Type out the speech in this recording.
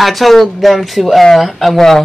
I told them to, well,